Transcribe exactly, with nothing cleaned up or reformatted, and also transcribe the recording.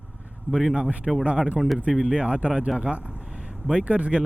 ಬರೀ ನಾವಷ್ಟೇ ಓಡಾಡ್ಕೊಂಡಿರ್ತೀವಿ ಇಲ್ಲಿ, ಆ ಥರ ಜಾಗ. ಬೈಕರ್ಸ್ಗೆಲ್ಲ.